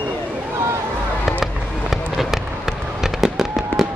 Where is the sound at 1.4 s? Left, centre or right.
Centre.